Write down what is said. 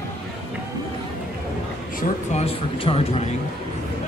Short pause for guitar drying.